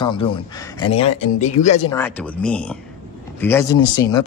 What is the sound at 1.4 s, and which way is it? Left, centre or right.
Speech, left.